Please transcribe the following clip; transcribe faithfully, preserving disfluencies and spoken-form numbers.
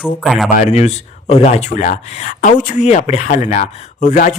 છો કાનાબાર ન્યૂઝ, રાજુલા. આવો જોઈએ આપણે હાલના રાજુ.